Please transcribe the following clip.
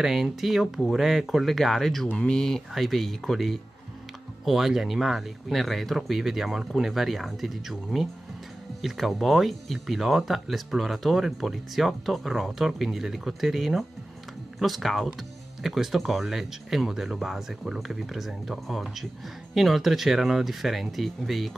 Oppure collegare Jummy ai veicoli o agli animali. Nel retro qui vediamo alcune varianti di Jummy: il cowboy, il pilota, l'esploratore, il poliziotto, Rotor, quindi l'elicotterino, lo scout e questo college è il modello base, quello che vi presento oggi. Inoltre c'erano differenti veicoli.